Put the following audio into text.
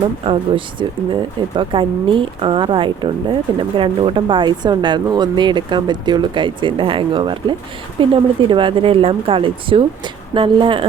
ആഘോഷിച്ചു. ഇന്ന് ഇപ്പോൾ കന്നി 6 ആയിട്ടുണ്ട്. പിന്നെ നമുക്ക് 2 കൂട്ടം പായസം ഉണ്ടായിരുന്നു. ഒന്നേ എടുക്കാൻ പറ്റിയുള്ളൂ കഴിച്ചതിന്റെ ഹാങ് ഓവറിൽ. പിന്നെ നമ്മൾ തിരുവാതിരയെല്ലാം കളിച്ചു. നല്ല.